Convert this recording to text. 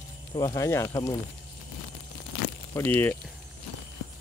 แต่ว่าหายากครับมื้อนี้ พอดี